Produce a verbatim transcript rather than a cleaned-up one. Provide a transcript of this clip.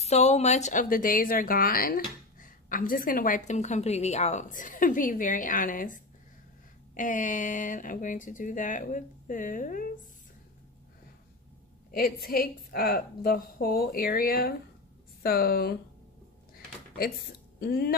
So much of the days are gone. I'm just gonna wipe them completely out, to be very honest. And I'm going to do that with this. It takes up the whole area, so it's no.